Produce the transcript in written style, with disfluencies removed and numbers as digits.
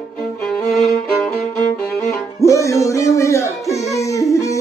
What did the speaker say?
Wayur-iw yeɛqil.